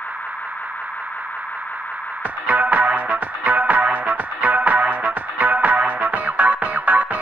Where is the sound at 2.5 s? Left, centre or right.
Right.